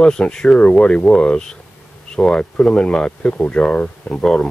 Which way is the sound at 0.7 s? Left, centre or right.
Centre.